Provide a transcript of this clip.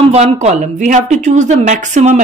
One column, we have to choose the maximum.